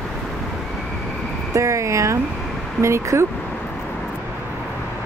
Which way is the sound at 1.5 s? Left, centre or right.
Right.